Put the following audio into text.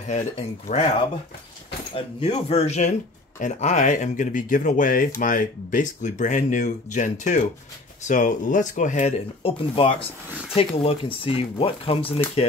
Ahead and grab a new version, and I am going to be giving away my basically brand new Gen 2. So let's go ahead and open the box, take a look and see what comes in the kit.